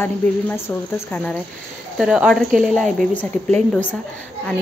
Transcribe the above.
आणि बेबी माझ्यासोबतच खाणार आहे. तर ऑर्डर केलेला आहे बेबीसाठी प्लेन डोसा आणि.